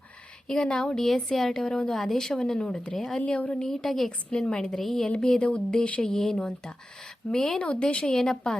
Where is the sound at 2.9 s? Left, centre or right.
Centre.